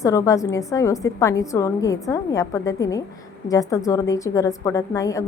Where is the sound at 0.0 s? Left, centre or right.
Centre.